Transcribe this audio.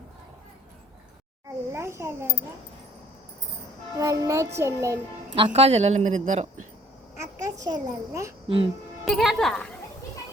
అన్న చెల్లెలు, అన్న చెల్లెలు. అక్క చెల్లెలు మీరిద్దరు. అక్క చెల్లెలు.